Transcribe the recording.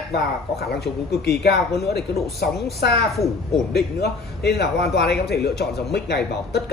và có khả năng chống cú cực kỳ cao, hơn nữa thì cái độ sóng xa phủ ổn định nữa. Thế nên là hoàn toàn anh em có thể lựa chọn dòng mic này vào tất cả.